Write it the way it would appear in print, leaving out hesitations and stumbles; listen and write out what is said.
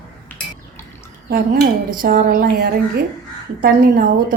பாருங்கள், அதோடய சாரெல்லாம் இறங்கி தண்ணி நான் ஊற்ற.